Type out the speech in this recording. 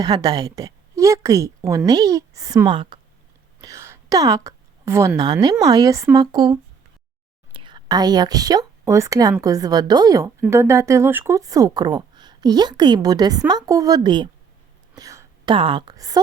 Гадаєте, який у неї смак? Так, вона не має смаку. А якщо у склянку з водою додати ложку цукру, який буде смак у води? Так,